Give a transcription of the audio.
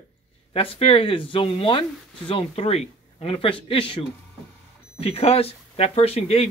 That sphere is zone 1 to zone 3. I'm going to press issue because that person gave